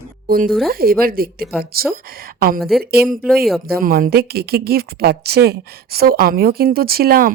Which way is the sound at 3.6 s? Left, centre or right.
Right.